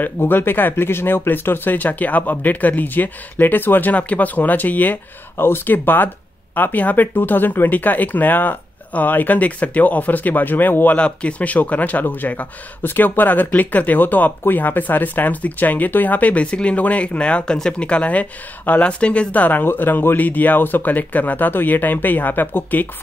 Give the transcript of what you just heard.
Google पे का application है वो प्ले स्टोर से जाके आप अपडेट कर लीजिए, लेटेस्ट वर्जन आपके पास होना चाहिए। उसके बाद आप यहाँ पे 2020 का एक नया आइकन देख सकते हो ऑफर्स के बाजू में, वो वाला आपके इसमें शो करना चालू हो जाएगा। उसके ऊपर अगर क्लिक करते हो तो आपको यहाँ पे सारे स्टैम्प्स दिख जाएंगे। तो यहाँ पे बेसिकली इन लोगों ने एक नया कंसेप्ट निकाला है। लास्ट टाइम कैसे था, रंगोली दिया वो सब कलेक्ट करना था, तो ये टाइम पे यहाँ पे आपको केक।